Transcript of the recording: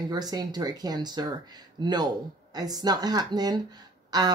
And you're saying to a Cancer, no, it's not happening.